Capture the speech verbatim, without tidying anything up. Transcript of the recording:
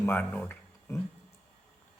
ಮಾಡಿ ನೋಡ್ರಿ. ಹ್ಞೂ.